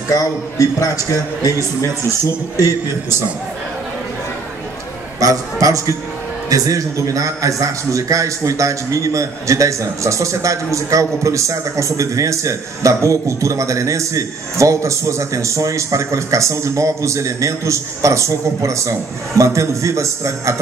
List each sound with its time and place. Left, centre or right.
0.1 s a man's voice: left
5.2 s a man's voice: right